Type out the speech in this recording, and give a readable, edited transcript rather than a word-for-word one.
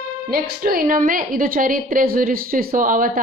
Next ಇನ್ನೊಮ್ಮೆ ಇದು ಚರಿತ್ರೆ ಸೃಷ್ಟಿಸೋ ಅವತಾರ.